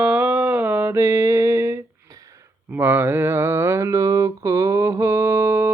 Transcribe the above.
মায়ালোক।